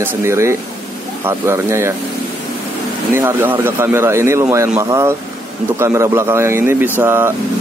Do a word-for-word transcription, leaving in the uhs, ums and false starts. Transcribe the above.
Sendiri hardwarenya ya. Ini harga-harga kamera ini lumayan mahal. Untuk kamera belakang yang ini bisa.